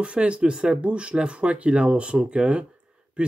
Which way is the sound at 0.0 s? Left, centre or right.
Right.